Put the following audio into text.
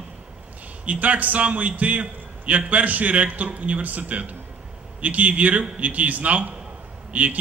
І так само йти, як перший ректор університету, який вірив, який знав і який